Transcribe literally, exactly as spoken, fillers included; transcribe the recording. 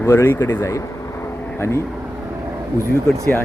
वरळीकडे जाईल आणि उजवीकडची आहे.